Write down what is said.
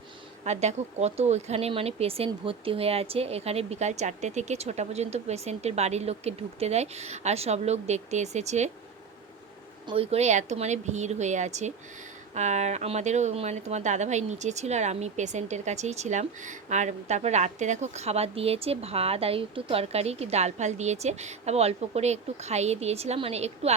আর দেখো কত ওইখানে মানে পেশেন্ট ভর্তি হয়ে আছে। এখানে বিকাল 4টে থেকে 6টা পর্যন্ত পেশেন্টের বাড়ির লোককে ঢুকতে দেয়, আর সব লোক দেখতে এসেছে। ওই করে এত মানে ভিড় হয়ে আছে। আর আমাদেরও মানে তোমার দাদাভাই নিচে ছিল আর আমি পেশেন্টের কাছেই ছিলাম। আর তারপর রাত্রে দেখো খাবার দিয়েছে, ভাত আর একটু তরকারি কি ডাল ফাল দিয়েছে। তারপর অল্প করে একটু খাইয়ে দিয়েছিলাম, মানে একটু।